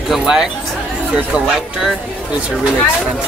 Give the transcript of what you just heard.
Collect, if you're a collector, these are really expensive.